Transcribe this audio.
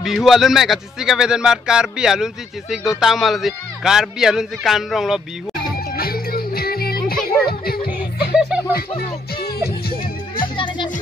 Bihu alun mai kachesik avedet mat Karbi alun si chesik dotang ma lasi Karbi alun si kanrong lo Bihu.